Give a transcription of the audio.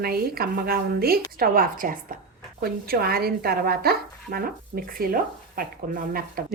నెయ్యి కమ్మగా ఉంది. స్టవ్ ఆఫ్ చేస్తా. కొంచెం ఆరిన తర్వాత మనం మిక్సీలో పట్టుకుందాం మెత్తం.